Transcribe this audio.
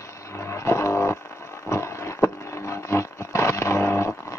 (no speech)